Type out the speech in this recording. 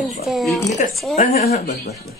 ये बस बस बस।